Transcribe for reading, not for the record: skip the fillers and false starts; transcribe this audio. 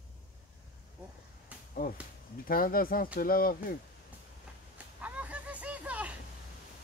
Of. Bir tane de sen söyle bakayım. Ama kızısıyla.